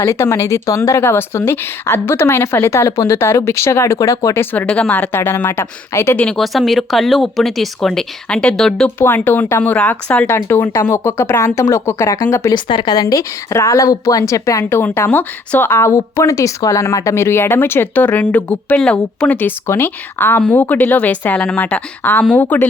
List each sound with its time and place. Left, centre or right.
0.0 s speech: left
4.4 s a woman's voice: centre
6.3 s speech: centre
9.0 s a woman's voice: left
12.5 s a woman's voice: left
13.5 s speech: left
14.6 s a woman's voice: left